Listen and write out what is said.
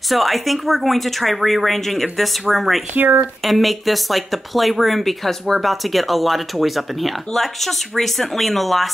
So I think we're going to try rearranging this room right here and make this like the playroom because we're about to get a lot of toys up in here. Lex just recently in the last